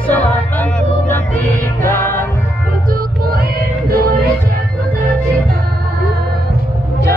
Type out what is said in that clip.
Selatan ku baktikan untukmu Indonesia ku tercinta.